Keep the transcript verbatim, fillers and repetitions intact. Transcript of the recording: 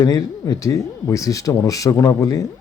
শ্রেণীর এটি বৈশিষ্ট্য, মনুষ্য গুণাবলী।